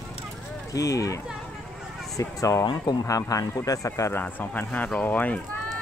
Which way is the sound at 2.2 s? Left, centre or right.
Left.